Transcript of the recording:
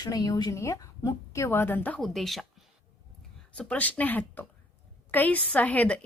ಯೋಜನೆಯ ಮುಖ್ಯವಾದಂತಹ ಉದ್ದೇಶ. ಸೊ ಪ್ರಶ್ನೆ 10, ಕೈಸ್ ಸಹೇದ್.